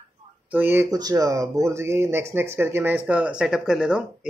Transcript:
तो ये कुछ बोल रही है, नेक्स्ट नेक्स्ट करके मैं इसका सेटअप कर लेता हूँ।